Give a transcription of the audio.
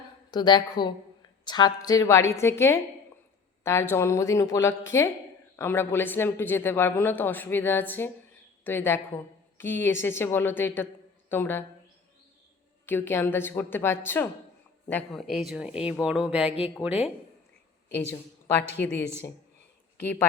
তো দেখো, ছাত্রের বাড়ি থেকে তার জন্মদিন উপলক্ষে আমরা বলেছিলাম একটু যেতে পারবো না, তো অসুবিধা আছে। তো এই দেখো কি এসেছে বলো তো, এটা তোমরা কেউ কি আন্দাজ করতে পারছো? দেখো এই যে এই বড় ব্যাগে করে এই যে পাঠিয়ে দিয়েছে। কি।